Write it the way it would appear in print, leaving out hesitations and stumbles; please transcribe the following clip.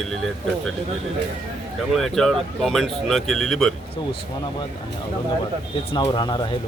केलेले आहेत, त्यासाठी केलेले आहेत, त्यामुळे याच्यावर कॉमेंट्स न केलेली बरी. उस्मानाबाद आणि औरंगाबाद तेच नाव राहणार आहे.